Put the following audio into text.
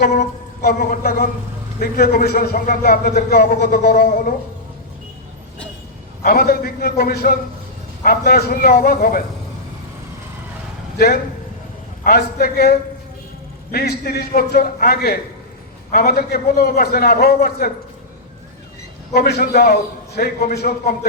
কর্মকর্তাগণ, বিক্রয় কমিশন সংক্রান্ত আপনাদেরকে অবগত করা হলো। আমাদের বিক্রয় কমিশন আপনারা শুনলে অবাক হবেন যে আজ থেকে 20-30 বছর আগে আমাদেরকে 15%, 18% কমিশন দেওয়া হতো। সেই কমিশন কমতে।